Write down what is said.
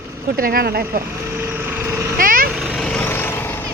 കുട്ടീനെ കാണണ്ട ഇപ്പൊ. ഏ?